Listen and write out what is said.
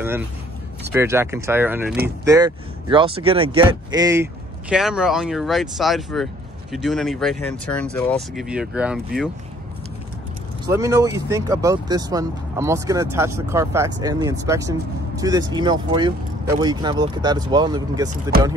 And then spare jack and tire underneath there. You're also gonna get a camera on your right side for if you're doing any right-hand turns. It'll also give you a ground view. So let me know what you think about this one. I'm also gonna attach the Carfax and the inspection to this email for you. That way you can have a look at that as well, and then we can get something done here.